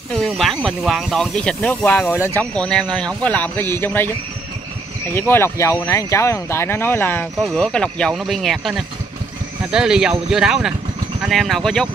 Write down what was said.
Nguyên bản mình hoàn toàn chỉ xịt nước qua rồi lên sóng của anh em thôi, không có làm cái gì trong đây chứ. Chỉ có lọc dầu nãy thằng cháu thằng Tài nó nói là có rửa cái lọc dầu nó bị nghẹt đó nè, tới ly dầu chưa tháo nè. Anh em nào có dốt.